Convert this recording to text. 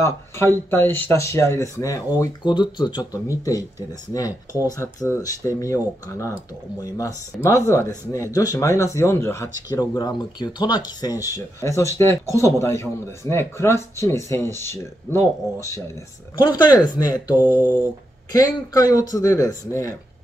敗退した試合ですね、を一個ずつちょっと見ていってですね、考察してみようかなと思います。まずはですね、女子マイナス 48kg 級、渡名喜選手、そしてコソボ代表のですね、クラスチニ選手の試合です。この2人はですね、喧嘩四つでですね、